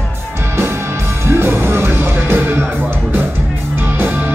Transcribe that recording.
You look really fucking good tonight, Barbara.